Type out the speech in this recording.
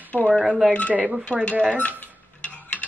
For a leg day before this.